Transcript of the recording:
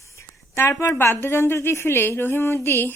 তারপর বাদ্যযন্ত্রটি ফেলে রহিমদ্দি